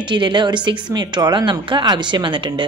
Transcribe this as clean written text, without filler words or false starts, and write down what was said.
Material ഒരു 6 മീറ്ററോളം നമുക്ക് ആവശ്യം വന്നിട്ടുണ്ട്.